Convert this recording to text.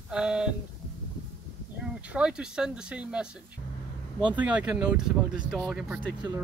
And you try to send the same message. One thing I can notice about this dog in particular.